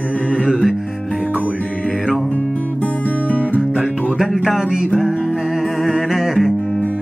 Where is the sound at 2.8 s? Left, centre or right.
Left.